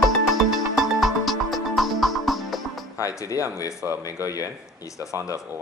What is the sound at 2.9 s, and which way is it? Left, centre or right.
Speech, left.